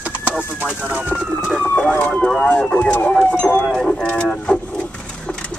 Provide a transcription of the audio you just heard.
Open mic on Alpha 2, check. One's arrived, we'll get a water supply and.